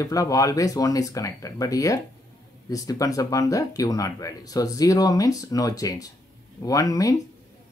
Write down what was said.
Flip-flop always 1 is connected, but here this depends upon the Q naught value. So 0 means no change, 1 means